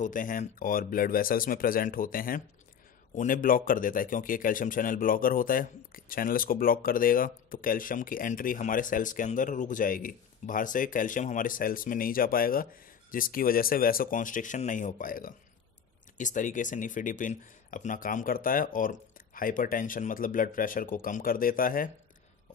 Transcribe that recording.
होते हैं और ब्लड वेसल्स में प्रेजेंट होते हैं, उन्हें ब्लॉक कर देता है, क्योंकि ये calcium channel blocker होता है। चैनल्स को ब्लॉक कर देगा तो कैल्शियम की एंट्री हमारे सेल्स के अंदर रुक जाएगी, बाहर से कैल्शियम हमारे सेल्स में नहीं जा पाएगा, जिसकी वजह से वैसोकॉन्स्ट्रिक्शन नहीं हो पाएगा। इस तरीके से निफेडिपिन अपना काम करता है और हाइपरटेंशन मतलब ब्लड प्रेशर को कम कर देता है।